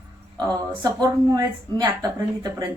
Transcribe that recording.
सपोर्टमुळेच मी आत्तापर्यंत इथंपर्यंत.